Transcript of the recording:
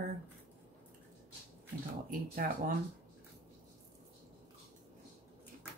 I think I'll eat that one.